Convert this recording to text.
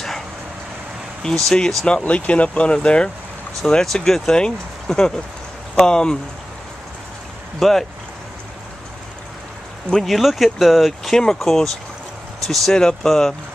You can see it's not leaking up under there, so that's a good thing. But when you look at the chemicals to set up a